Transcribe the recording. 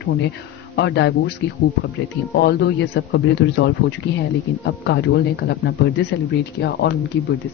होने और डाइवोर्स की खूब खबरें थी। ऑल्दो ये सब खबरें तो रिजॉल्व हो चुकी हैं, लेकिन अब काजोल ने कल अपना बर्थडे सेलिब्रेट किया और उनकी बर्थडे।